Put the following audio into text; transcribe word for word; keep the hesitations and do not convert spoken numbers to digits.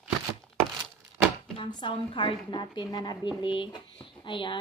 Ng sound card natin na nabili. Ayan.